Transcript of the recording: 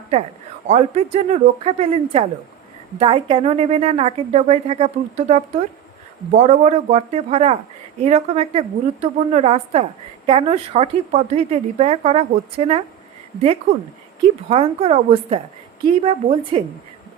অল্পের জন্য রক্ষা পেলেন চালক। দায় কেন নেবে না নাকের ডগায় থাকা পূর্ত দপ্তর? বড় বড় গর্তে ভরা এরকম একটা গুরুত্বপূর্ণ রাস্তা কেন সঠিক পদ্ধতিতে রিপেয়ার করা হচ্ছে না? দেখুন কি ভয়ঙ্কর অবস্থা, কী বা বলছেন।